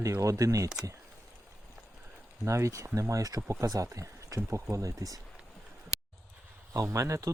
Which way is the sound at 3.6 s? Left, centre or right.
Right.